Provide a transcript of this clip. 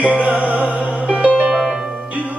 Vida.